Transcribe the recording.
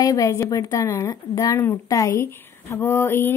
പരിചയപ്പെടുത്താനാണ്. ഇതാണ് മുട്ടായി. അപ്പോൾ ഈ